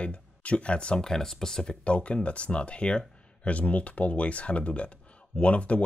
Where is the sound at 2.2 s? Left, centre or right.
Left.